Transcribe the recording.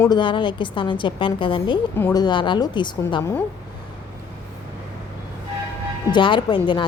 3 దారాలు ఎక్కిస్తానని చెప్పాను కదండి, 3 దారాలు తీసుకుందాము. జారిపోయింది నా.